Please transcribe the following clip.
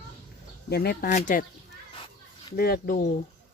เดี๋ยวแม่ปานจะ เลือกดู